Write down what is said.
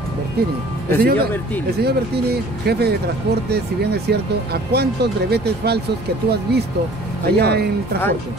Bertini. El señor Bertini. El señor Bertini, jefe de transporte, si bien es cierto, ¿a cuántos brevetes falsos que tú has visto allá en transporte?